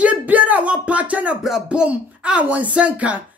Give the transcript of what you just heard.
Adeɛ biara a wapa akyɛ no abrabɔ mu a wɔn nsa nka.